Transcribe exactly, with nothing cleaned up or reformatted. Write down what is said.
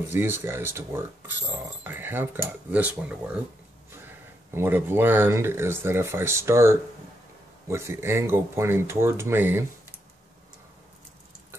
These guys to work. So I have got this one to work. And what I've learned is that if I start with the angle pointing towards me,